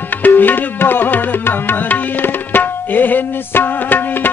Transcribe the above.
فیر بوڑ نہ مریے ایہہ نشانی۔